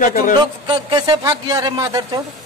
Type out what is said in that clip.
तुम लोग कैसे भाग गया रे मादर चोद?